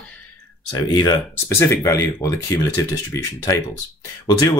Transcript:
So either specific value or the cumulative distribution tables. We'll deal